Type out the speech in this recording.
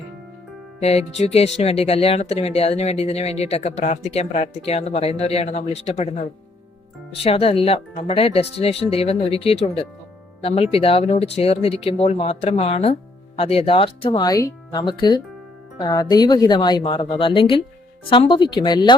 എഡ്യൂക്കേഷന് വേണ്ടി, കല്യാണത്തിന് വേണ്ടി, അതിനു വേണ്ടി, ഇതിനു വേണ്ടിയിട്ടൊക്കെ പ്രാർത്ഥിക്കാം പ്രാർത്ഥിക്കാം എന്ന് പറയുന്നവരെയാണ് നമ്മൾ ഇഷ്ടപ്പെടുന്നത്. പക്ഷെ അതല്ല, നമ്മുടെ ഡെസ്റ്റിനേഷൻ ദൈവം ഒരുക്കിയിട്ടുണ്ട്. നമ്മൾ പിതാവിനോട് ചേർന്നിരിക്കുമ്പോൾ മാത്രമാണ് അത് യഥാർത്ഥമായി നമുക്ക് ദൈവഹിതമായി മാറുന്നത്. അല്ലെങ്കിൽ സംഭവിക്കും, എല്ലാം.